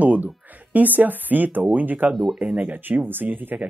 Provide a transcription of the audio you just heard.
Anodo. E se a fita ou indicador é negativo, significa que